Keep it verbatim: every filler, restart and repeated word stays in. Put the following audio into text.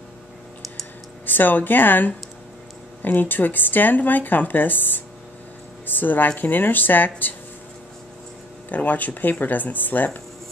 So again, I need to extend my compass so that I can intersect. Gotta watch your paper doesn't slip.